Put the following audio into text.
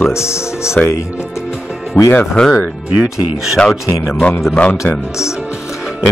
Say, we have heard beauty shouting among the mountains.